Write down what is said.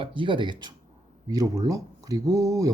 2가 되겠죠. 위로 볼록. 그리고.